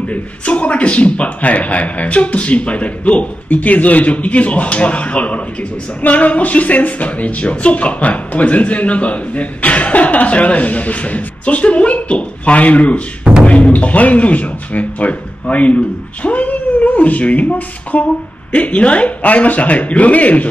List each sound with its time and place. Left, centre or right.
0.1 s a man's voice: left